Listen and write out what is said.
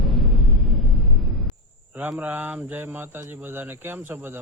રામ રામ, જય માતાજી બધાને. કેમ છો બધા?